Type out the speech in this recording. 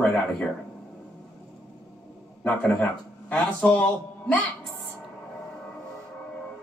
Right out of here. Not gonna happen. Asshole! Max!